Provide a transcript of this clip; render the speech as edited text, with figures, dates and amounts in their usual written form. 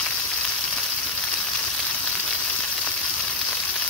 (no speech)